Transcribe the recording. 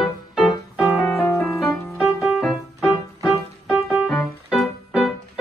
(no speech)